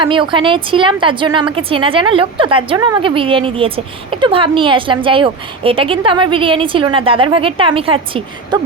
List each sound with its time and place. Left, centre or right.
0.0 s a woman's voice: centre